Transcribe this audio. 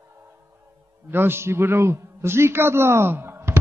Další budou říkadla.